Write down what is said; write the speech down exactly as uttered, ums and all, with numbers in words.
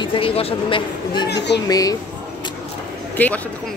Quem gosta de, de, de comer. Quem gosta de comer.